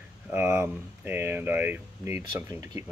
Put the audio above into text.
And I need something to keep my